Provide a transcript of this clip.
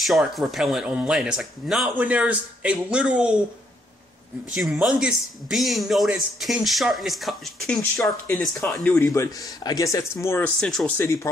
Shark repellent on land. It's like, not when there's a literal humongous being known as King Shark in his continuity, but I guess that's more a Central City.